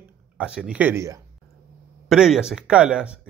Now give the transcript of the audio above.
hacia Nigeria. Previas escalas.